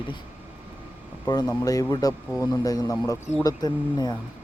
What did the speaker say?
അപ്പോൾ നമ്മൾ എവിടെ പോകുന്നുണ്ടെങ്കിലും നമ്മുടെ കൂടെ തന്നെയാണ്.